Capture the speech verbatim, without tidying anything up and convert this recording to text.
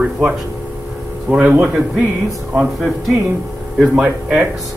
Reflection. So when I look at these on fifteen, is my x